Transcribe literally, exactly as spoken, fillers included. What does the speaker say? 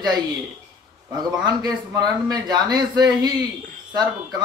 जाइए। भगवान के स्मरण में जाने से ही सर्व काम।